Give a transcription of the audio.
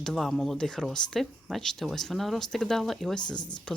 Два молодих рости. Бачите, ось вона ростик дала, і ось.